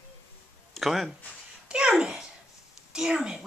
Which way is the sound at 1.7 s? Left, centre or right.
Centre.